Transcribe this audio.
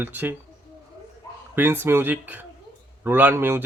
বলছি Prince music, Roland music.